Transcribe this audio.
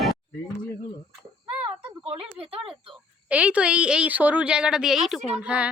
না, তো গলির ভেতরে তো। এই তো এই সরু জায়গাটা দিয়ে এইটুকুন, হ্যাঁ।